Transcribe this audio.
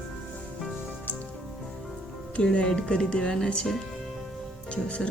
કેળા એડ કરી દેવાના છે. જો.